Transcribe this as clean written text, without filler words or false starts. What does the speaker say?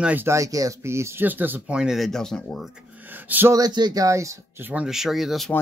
Nice die-cast piece. Just disappointed it doesn't work. So that's it, guys. Just wanted to show you this one.